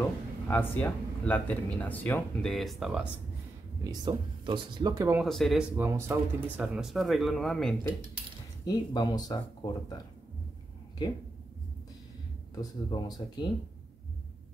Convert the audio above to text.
Hacia la terminación de esta base. ¿Listo? Entonces lo que vamos a hacer es, vamos a utilizar nuestra regla nuevamente y vamos a cortar. ¿Ok? Entonces vamos aquí.